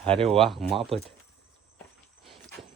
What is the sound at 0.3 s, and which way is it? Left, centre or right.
Speech, centre.